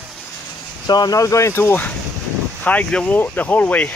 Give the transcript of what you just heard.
So I'm not going to hike the whole way.